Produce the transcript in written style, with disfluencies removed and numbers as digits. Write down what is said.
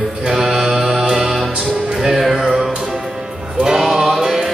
Can't help falling.